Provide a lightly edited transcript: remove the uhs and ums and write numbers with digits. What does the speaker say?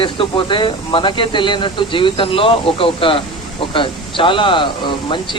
చేస్తూ పోతే మనకే తెలియనట్టు జీవితంలో ఒక ఒక ఒక చాలా మంచి.